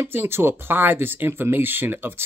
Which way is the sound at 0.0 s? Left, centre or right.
Right.